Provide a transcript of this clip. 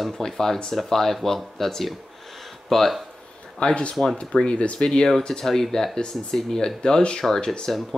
7.5 instead of 5, well, that's you. But I just wanted to bring you this video to tell you that this Insignia does charge at 7.5.